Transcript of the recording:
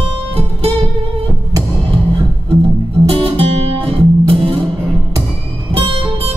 (no speech)